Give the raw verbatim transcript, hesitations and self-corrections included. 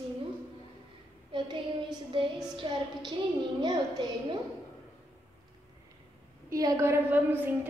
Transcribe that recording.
Eu tenho isso desde que eu era pequenininha, eu tenho. E agora vamos então.